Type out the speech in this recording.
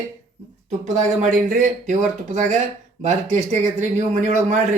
ತುಪ್ಪದಾಗ ಮಾಡೀನಿ ರೀ, ಪ್ಯೂರ್ ತುಪ್ಪದಾಗ. ಭಾರಿ ಟೇಸ್ಟಿ ಆಗೈತೆ ರೀ. ನೀವು ಮನೆಯೊಳಗೆ ಮಾಡಿರಿ.